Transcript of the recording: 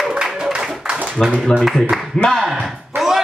Let me take it. Mad!